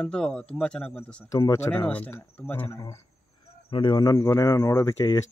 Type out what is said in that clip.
ಅಂತೂ ತುಂಬಾ ಚೆನ್ನಾಗಿ ಬಂತು ಸರ್. ತುಂಬ ಚೆನ್ನಾಗಿ ಅಷ್ಟೇ, ತುಂಬಾ ಚೆನ್ನಾಗಿದೆ. ನೋಡಿ, ಒಂದೊಂದು ಗೊನೆನ ನೋಡೋದಕ್ಕೆ ಎಷ್ಟು.